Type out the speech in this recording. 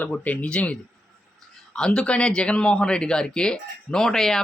కొట్టే నిజం ఇది. అందుకనే జగన్మోహన్ రెడ్డి గారికి 150.